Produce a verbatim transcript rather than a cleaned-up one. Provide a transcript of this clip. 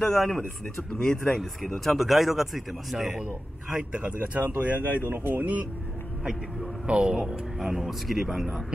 ら側にもですね、ちょっと見えづらいんですけど、ちゃんとガイドがついてまして、なるほど。入った風がちゃんとエアガイドの方に入っていくような感じの、あの仕切り板が。